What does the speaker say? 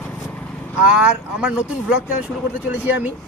আর আমার নতুন blog channel শুরু করতে চলেছি আমি।